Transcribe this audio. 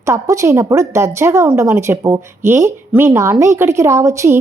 తప్పు చేయనప్పుడు దర్జాగా ఉండమని చెప్పు. ఏ మీ నాన్న ఇక్కడికి రావచ్చి.